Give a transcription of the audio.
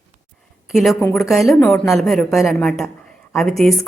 Kilo కుంకుడుకాయలు 140 రూపాయలు అనమాట. అవి తీసుకు.